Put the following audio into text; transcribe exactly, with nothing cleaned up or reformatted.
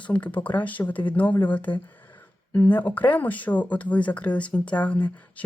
Стосунки покращувати, відновлювати. Не окремо, що от ви закрились, він тягне, чи